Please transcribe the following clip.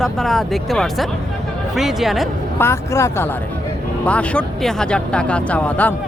আপনারা দেখতে পাচ্ছেন ফ্রিজিয়ানের পাকড়া কালারের 62,000 টাকা চাওয়া দাম।